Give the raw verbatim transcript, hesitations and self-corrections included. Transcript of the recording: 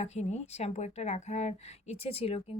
রাখিনি, শ্যাম্পু একটা রাখার ইচ্ছে ছিল কিন্তু।